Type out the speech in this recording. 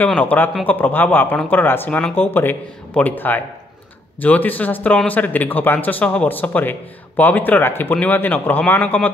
ଏବଂ ନକାରାତ୍ମକ ପ୍ରଭାବ ଆପଣଙ୍କର ରାଶିମାନଙ୍କ ଉପରେ ପଡ଼ିଥାଏ। ଜ୍ୟୋତିଷ ଶାସ୍ତ୍ର ଅନୁସାରେ ଦୀର୍ଘ 500 ବର୍ଷ ପରେ ପବିତ୍ର ରାକ୍ଷୀ ପୂର୍ଣ୍ଣିମା ଦିନ ଗ୍ରହମାନଙ୍କ।